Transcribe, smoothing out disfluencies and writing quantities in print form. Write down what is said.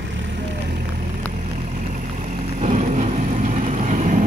(no speech)